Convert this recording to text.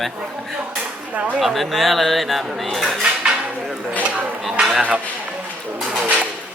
เอาเนื้อเนื้อเลยนะแบบนี้ เนื้อเนื้อครับ ตรงนี้เลย